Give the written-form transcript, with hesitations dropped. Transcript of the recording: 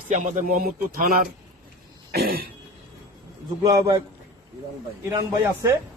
আমাদের মোহাম্মদপুর থানার যুগ্ম আহ্বায়ক ইরান ভাই আছে।